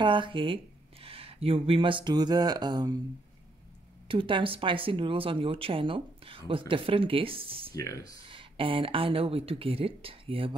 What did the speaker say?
Graag hê we must do the 2 times spicy noodles on your channel with different guests. Yes. And I know where to get it. Here.